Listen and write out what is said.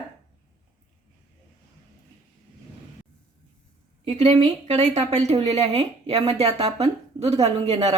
इकडे मी कढई तापायला ठेवलेली आहे. यामध्ये आता आपण दूध घालून घेणार.